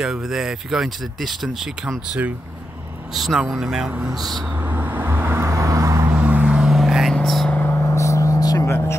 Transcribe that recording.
Over there, if you go into the distance, you come to snow on the mountains, and same about the